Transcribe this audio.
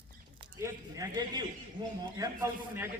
એક નેગેટિવ, હું એમ કહું છું, નેગેટિવ.